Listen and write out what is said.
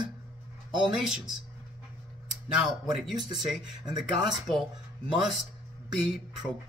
all nations. Now, what it used to say, and the gospel must be